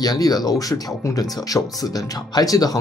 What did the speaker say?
严厉的楼市调控政策首次登场。还记得杭